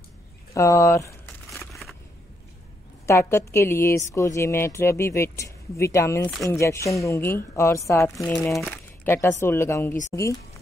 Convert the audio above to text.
और ताकत के लिए इसको जी मैं ट्रेबीविट विटामिन इंजेक्शन दूंगी और साथ में मैं कैटासोल लगाऊंगी।